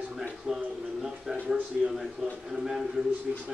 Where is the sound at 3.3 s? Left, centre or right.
Right.